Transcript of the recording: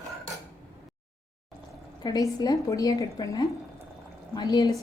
கடைசியில் பொடியாக கட் பண்ண மல்லி இலை.